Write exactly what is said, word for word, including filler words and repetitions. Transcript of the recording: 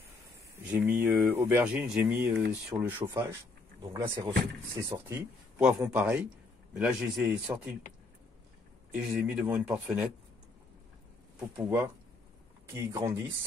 J'ai mis euh, aubergine, j'ai mis euh, sur le chauffage. Donc là, c'est sorti. Poivron pareil. Mais là, je les ai sortis et je les ai mis devant une porte-fenêtre pour pouvoir qu'ils grandissent.